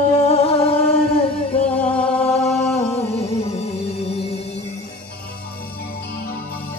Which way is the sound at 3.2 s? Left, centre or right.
Centre.